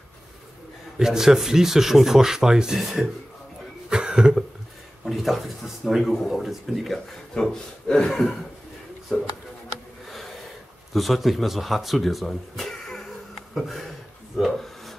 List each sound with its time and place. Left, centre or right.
0.9 s speech: centre
3.9 s cough: centre
5.0 s speech: centre
8.1 s speech: centre
9.1 s speech: centre
10.9 s speech: centre
14.3 s rub: centre